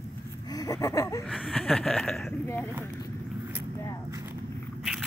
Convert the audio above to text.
Ready. Go.